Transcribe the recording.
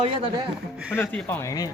เหี้ยตอนเนี้ย มันเหลือสี่ป่องเองนี่